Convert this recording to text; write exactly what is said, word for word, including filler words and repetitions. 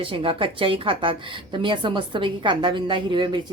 शेंगा कच्च्याही खातात. तर मी असं मस्तपैकी कांदा बिंदा, हिरव्या मिरची.